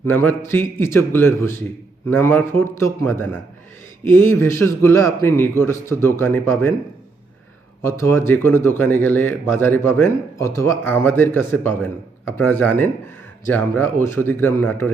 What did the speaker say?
Number 3 ইচবগুলের ভুসি। Number 4 তোকমাদানা। এই ভেষজগুলো আপনি নিকটস্থ দোকানে পাবেন, অথবা যে কোনো দোকানে গেলে বাজারে পাবেন, অথবা আমাদের কাছে পাবেন। আপনারা জানেন যে আমরা ঔষধিগ্রাম নাটোরে।